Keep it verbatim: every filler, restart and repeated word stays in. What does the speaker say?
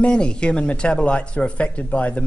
Many human metabolites are affected by the